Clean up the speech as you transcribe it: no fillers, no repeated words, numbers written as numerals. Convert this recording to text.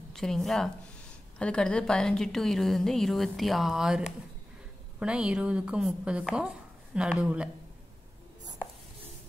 சரிங்களா? அதுக்கு அடுத்தது 15 to 20 வந்து 26. அப்படின்னா 20க்கும் 30க்கும் நடுவில்.